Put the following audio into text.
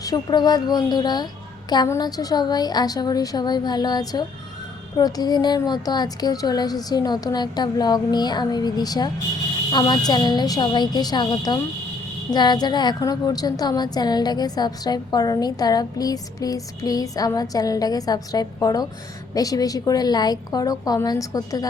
সুপ্রভাত বন্ধুরা, কেমন আছো সবাই? আশা করি সবাই ভালো আছো। প্রতিদিনের মতো আজকেও চলে এসেছি নতুন একটা ব্লগ নিয়ে। আমি বিদিশা, আমার চ্যানেলে সবাইকে স্বাগতম। যারা যারা এখনও পর্যন্ত আমার চ্যানেলটাকে সাবস্ক্রাইব করোনি তারা please please please আমার চ্যানেলটাকে সাবস্ক্রাইব করো, বেশি বেশি করে লাইক করো, কমেন্টস করতে।